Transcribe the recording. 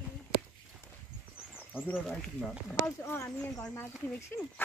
हजुरहरू आइसक्नु भएको? हजुर, हामी यहाँ घरमा आएको थियौँ एकछिन।